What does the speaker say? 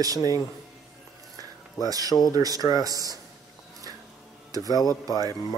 Conditioning, less shoulder stress, developed by